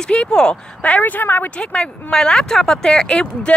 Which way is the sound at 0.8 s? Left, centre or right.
Left.